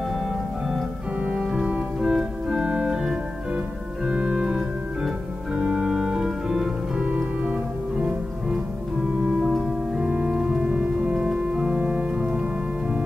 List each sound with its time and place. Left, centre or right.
1.2 s organ: centre
7.0 s music: centre
9.4 s organ: centre
10.0 s organ: right